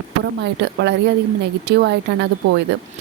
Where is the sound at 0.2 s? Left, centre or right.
Right.